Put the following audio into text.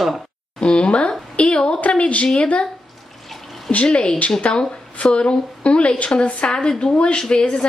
Ó, uma e outra medida de leite. Então, foram um leite condensado e duas vezes a